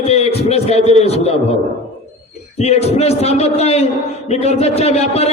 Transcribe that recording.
ते एक्सप्रेस काहीतरी आहे सुद्धा भाऊ, ती एक्सप्रेस थांबत नाही. मी कर्जतच्या व्यापाऱ्या.